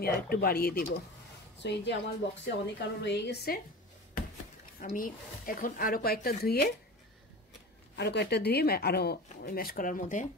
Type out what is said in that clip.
আমি আর একটু বাড়িয়ে দিব। সো এই যে আমার বক্সে অনেক আরও রয়ে গেছে, আমি এখন আরও কয়েকটা ধুয়ে আরও ম্যাশ করার মধ্যে।